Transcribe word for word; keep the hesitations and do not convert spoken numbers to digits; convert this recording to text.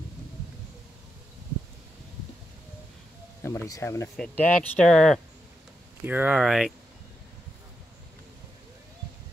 Somebody's having a fit. Dexter, you're all right.